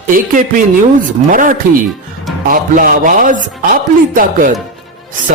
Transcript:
AKP news Marathi, आपला आवाज आपली ताकद.